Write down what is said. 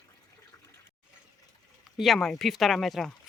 Я маю 1,5 метра.